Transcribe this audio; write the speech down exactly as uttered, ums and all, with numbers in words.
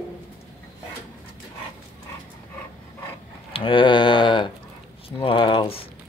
Yeah, smiles.